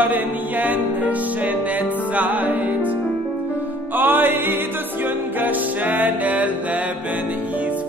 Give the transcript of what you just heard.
אין יענע שענע צייט. אוי, דאס יונגע שענע לעבן איז.